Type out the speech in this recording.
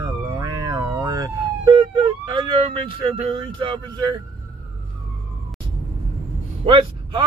Hello, Mr. Police Officer. What's